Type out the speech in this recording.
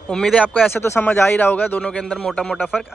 उम्मीद है आपको ऐसे तो समझ आ ही रहा होगा दोनों के अंदर मोटा मोटा फर्क।